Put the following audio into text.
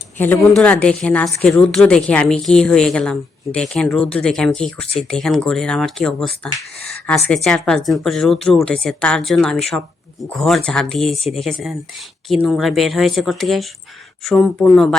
Hello বন্ধুরা, দেখেন আজকে রুদ্র দেখে আমি কি হয়ে গেলাম। দেখেন রৌদ্র দেখে আমি কি করছি, দেখেন ঘরের আমার কি অবস্থা। আজকে 4-5 দিন পরে রৌদ্র উঠেছে, তার জন্য আমি সব ঘর ঝাড় দিয়েছি। দেখেছেন কি নোংরা বের হয়েছে করতে গিয়ে সম্পূর্ণ।